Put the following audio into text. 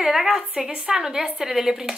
Le ragazze che sanno di essere delle principesse.